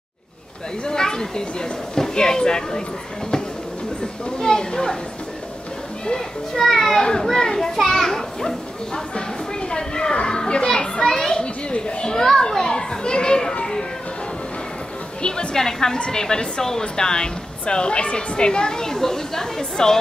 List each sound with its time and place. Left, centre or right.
0.8 s speech: left
4.4 s a child's voice: left
6.1 s a child's voice: centre
9.1 s a child's voice: left
10.7 s a child's voice: centre
11.4 s a child's voice: left
15.2 s a woman's voice: left
15.5 s a child's voice: centre